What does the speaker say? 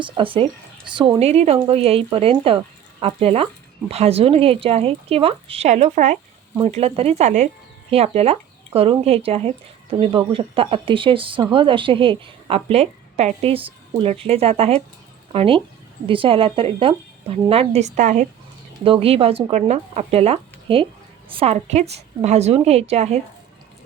असे सोनेरी रंग येईपर्यंत आपल्याला भाजून घ्यायचे आहे किंवा शॅलो फ्राय म्हटलं तरी चालेल, हे आपल्याला करून घ्यायचे आहेत. तुम्ही बघू शकता, अतिशय सहज असे हे आपले पॅटीस उलटले जात आहेत आणि दिसायला तर एकदम भन्नाट दिसत आहेत. दोघी बाजूकडनं आपल्याला हे सारखेच भाजून घ्यायचे आहेत.